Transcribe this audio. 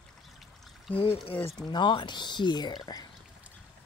He is not here.